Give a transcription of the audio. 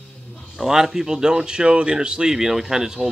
A lot of people don't show the inner sleeve. You know, we kind of just hold